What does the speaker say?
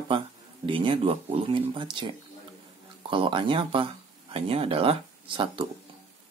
Apa? D-nya 20 min 4C. Kalau A-nya apa? A-nya adalah 1.